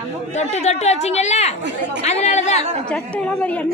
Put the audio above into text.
தொட்டு தொட்டு வச்சிங்கல்ல, அதனாலதான். சட்டையெல்லாம் மாதிரி.